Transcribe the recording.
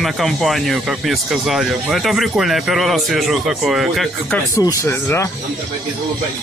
На компанию, как мне сказали. Это прикольно, я первый раз вижу такое, как суши, да?